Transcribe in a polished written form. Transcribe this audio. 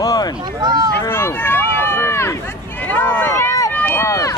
1, 2, 3, 4, 5.